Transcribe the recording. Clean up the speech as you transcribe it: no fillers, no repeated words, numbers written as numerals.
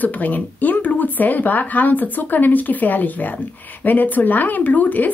Zu bringen. Im Blut selber kann unser Zucker nämlich gefährlich werden. Wenn er zu lang im Blut ist,